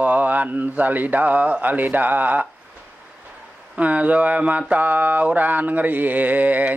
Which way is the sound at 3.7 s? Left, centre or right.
Right.